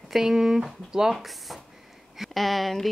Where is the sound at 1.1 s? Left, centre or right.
Centre.